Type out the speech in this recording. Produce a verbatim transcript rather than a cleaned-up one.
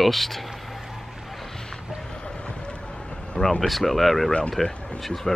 Just around this little area around here, which is very